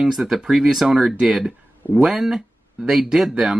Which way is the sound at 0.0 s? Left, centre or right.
Centre.